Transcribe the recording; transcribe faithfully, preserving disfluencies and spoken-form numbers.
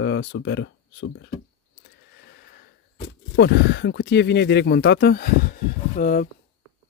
Super, super. Bun, în cutie vine direct montată.